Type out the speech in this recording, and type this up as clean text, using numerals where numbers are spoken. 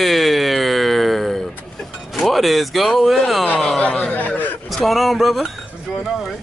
What is going on? What's going on, brother? What's going on, man?